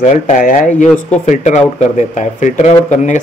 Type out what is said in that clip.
Result आया है ये उसको फिल्टर आउट कर देता है। फिल्टर आउट करने के